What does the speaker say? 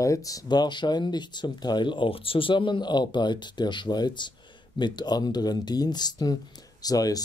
Wahrscheinlich zum Teil auch Zusammenarbeit der Schweiz mit anderen Diensten, sei es.